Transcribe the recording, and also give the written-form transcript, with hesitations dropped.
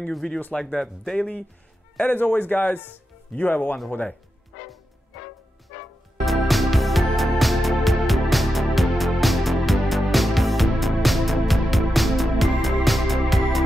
You videos like that daily. And as always, guys, you have a wonderful day.